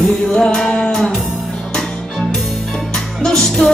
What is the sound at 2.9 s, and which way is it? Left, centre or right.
Music, centre.